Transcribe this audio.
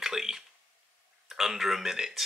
Under a minute.